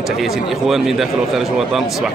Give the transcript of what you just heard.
تحياتي الاخوان من داخل وخارج الوطن. صباح.